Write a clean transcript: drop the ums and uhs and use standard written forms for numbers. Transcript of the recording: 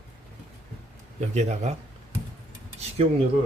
여기에다가 식용유를